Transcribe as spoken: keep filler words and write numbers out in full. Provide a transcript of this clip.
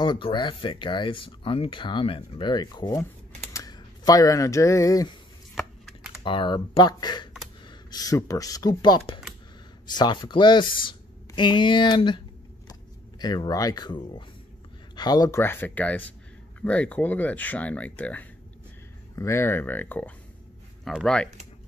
Holographic, guys. Uncommon. Very cool. Fire Energy. Arbok. Super Scoop Up. Sophocles. And a Raikou. Holographic, guys. Very cool. Look at that shine right there. Very, very cool. All right.